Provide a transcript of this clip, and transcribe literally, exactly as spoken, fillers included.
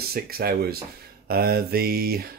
Six hours. Uh, the